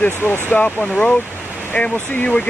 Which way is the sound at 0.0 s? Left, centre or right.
Left.